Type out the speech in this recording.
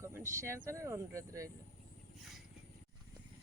Comment, share করার অনুরোধ রইল।